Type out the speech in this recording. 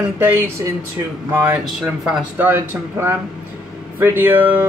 Days into my Slimfast dieting plan. Video